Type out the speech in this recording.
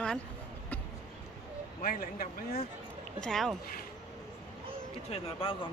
Anh? May là anh đọc đấy nhá. Sao? Cái thuyền là bao gồm.